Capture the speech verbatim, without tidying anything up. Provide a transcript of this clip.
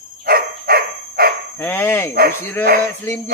Hei, busire Slim.